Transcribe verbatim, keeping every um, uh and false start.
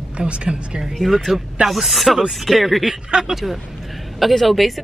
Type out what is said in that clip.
That was kind of scary. He looked up. That was so, so scary. Do it. Okay, so basically.